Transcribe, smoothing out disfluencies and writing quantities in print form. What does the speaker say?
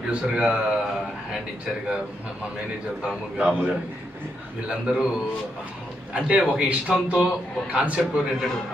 ప్రొడ్యూసర్గా హ్యాండ్ ఇచ్చారుగా మా మేనేజర్ దాము గారు. వీళ్ళందరూ అంటే ఒక ఇష్టంతో ఒక కాన్సెప్ట్ ఓరియంటెడ్.